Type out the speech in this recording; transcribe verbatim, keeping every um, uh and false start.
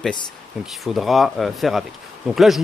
Épaisse. Donc il faudra euh, faire avec. Donc là, je vous